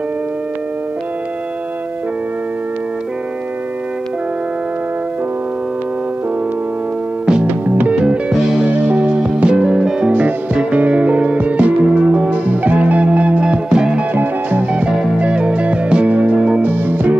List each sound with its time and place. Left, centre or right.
7.4 s music: right
7.9 s music: right
8.3 s music: centre
8.6 s music: right; by 14.0 s centre
14.1 s music: right
14.7 s music: centre
16.3 s music: centre
16.6 s music: right